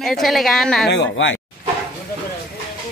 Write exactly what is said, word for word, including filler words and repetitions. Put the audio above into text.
Échele ganas. Luego, bye.